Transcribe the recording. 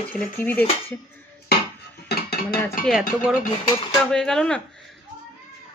ছেলে টিভি দেখছে। মানে আজকে এত বড় বিপদটা হয়ে গেল না।